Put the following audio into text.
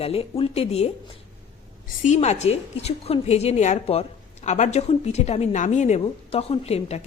গেলে উল্টে দিয়ে সিম আঁচে কিছুক্ষণ ভেজে নেওয়ার পর আবার যখন পিঠেটা আমি নামিয়ে নেব তখন ফ্লেমটাকে।